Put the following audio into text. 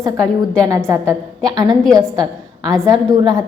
सकाळी उद्यानात जातात, ते आनंदी असतात, आजार दूर राहतात.